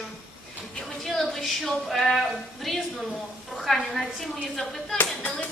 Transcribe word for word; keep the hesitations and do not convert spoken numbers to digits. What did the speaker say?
І хотіла би, щоб е, в різному прохання на ці мої запитання дали.